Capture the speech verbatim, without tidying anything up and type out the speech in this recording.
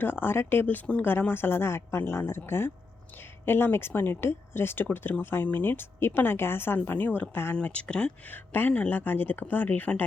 ஒரு அரை table spoon garam masala தான் ஆட் பண்ணலான்னு இருக்கேன். எல்லாம் மிக்ஸ் பண்ணிவிட்டு ரெஸ்ட்டு கொடுத்துருங்க ஃபைவ் மினிட்ஸ். இப்போ நான் கேஸ் ஆன் பண்ணி ஒரு பேன் வச்சுக்கிறேன். பேன் நல்லா காஞ்சதுக்கப்புறம் ரீஃபண்ட்.